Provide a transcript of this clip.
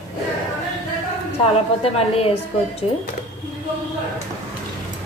చాలా పోతే మళ్ళీ వేసుకోవచ్చు.